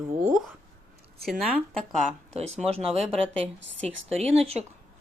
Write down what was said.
Ціна така. Тобто можна вибрати з цих сторіночок.